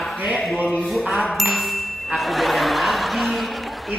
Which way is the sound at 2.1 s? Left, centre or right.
Centre.